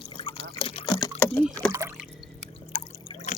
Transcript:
Ni.